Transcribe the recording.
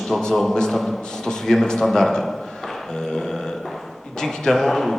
To, co my stosujemy w standardzie. I dzięki temu